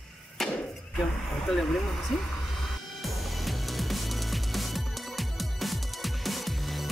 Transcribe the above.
Ahorita le abrimos así.